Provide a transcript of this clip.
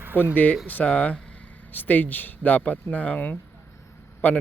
Kundi sa stage dapat ng.